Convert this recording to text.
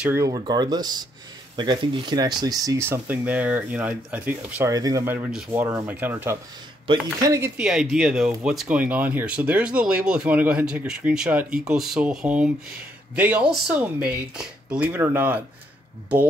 Material regardless. Like, I think you can actually see something there. You know, I think, I'm sorry, I think that might have been just water on my countertop. But you kind of get the idea, though, of what's going on here. So there's the label if you want to go ahead and take your screenshot, EcoSoul Home. They also make, believe it or not, bowls.